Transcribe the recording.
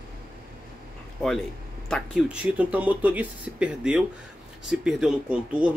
Olha aí, tá aqui o título. Então, o motorista se perdeu no contorno.